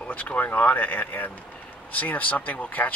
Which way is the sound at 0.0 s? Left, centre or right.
Left.